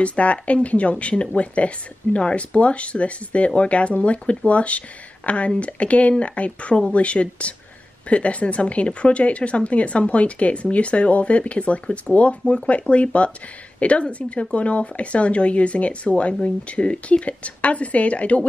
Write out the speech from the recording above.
Use that in conjunction with this NARS blush. So this is the Orgasm Liquid Blush, and again, I probably should put this in some kind of project or something at some point to get some use out of it, because liquids go off more quickly, but it doesn't seem to have gone off. I still enjoy using it, so I'm going to keep it. As I said, I don't